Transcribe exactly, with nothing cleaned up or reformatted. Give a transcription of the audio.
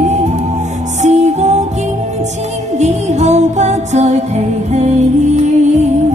事过境迁以后不再提起。